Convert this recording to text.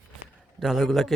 ডালাগুলাকে।